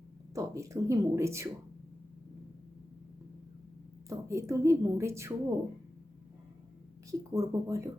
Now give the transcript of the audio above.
তবে তুমি মরেছ, তবে তুমি মরেছ। কি করব বলো?